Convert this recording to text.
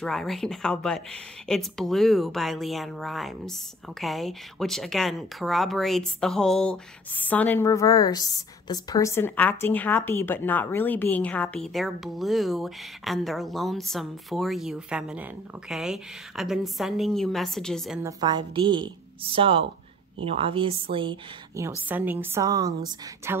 Dry right now, but it's Blue by LeAnn Rimes, okay? Which again corroborates the whole sun in reverse. This person acting happy, but not really being happy. They're blue and they're lonesome for you, feminine, okay? I've been sending you messages in the 5D. So, you know, obviously, you know, sending songs, telling